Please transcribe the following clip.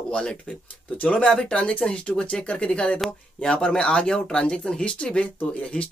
Wallet पे। तो चलो मैं अभी ट्रांजेक्शन हिस्ट्री को चेक करके दिखा देता हूँ। यहाँ पर मैं आ गया हूँ ट्रांजेक्शन हिस्ट्री पे। तो ये हिस्ट्री